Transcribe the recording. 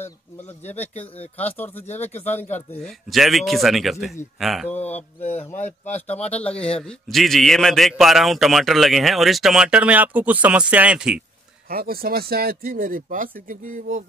मतलब जैविक, खास तौर से जैविक किसानी करते हैं। जैविक किसानी करते हैं। हाँ। तो अब हमारे पास टमाटर लगे हैं अभी। जी जी, ये मैं देख पा रहा हूँ टमाटर लगे हैं। और इस टमाटर में आपको कुछ समस्याएं थी? हाँ, कुछ समस्याएं थी मेरे पास, क्योंकि वो